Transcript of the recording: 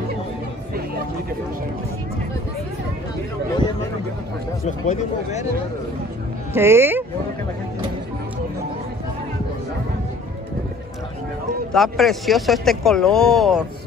¿Los puede uno ver? Sí. Está precioso este color.